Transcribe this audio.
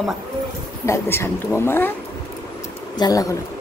মামা ডাক দে, শান্টু মামা, জানলা খোলো।